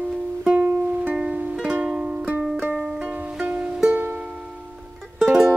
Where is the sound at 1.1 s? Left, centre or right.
Centre.